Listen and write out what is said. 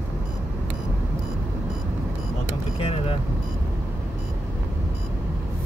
Welcome to Canada.